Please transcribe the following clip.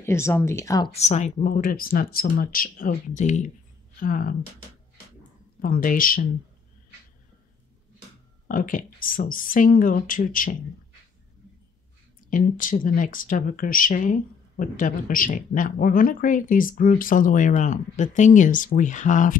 Is on the outside motifs, not so much of the foundation. Okay, so single 2 chain into the next double crochet with double crochet. Now we're going to create these groups all the way around. The thing is, we have